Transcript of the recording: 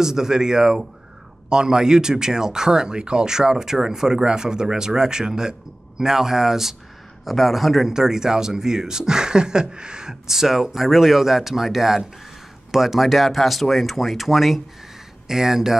Is the video on my YouTube channel currently called Shroud of Turin, Photograph of the Resurrection, that now has about 130,000 views. So I really owe that to my dad. But my dad passed away in 2020, and